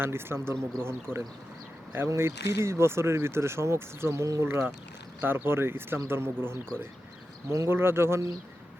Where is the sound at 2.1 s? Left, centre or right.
Right.